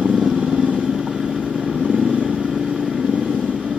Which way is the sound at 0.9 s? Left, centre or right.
Centre.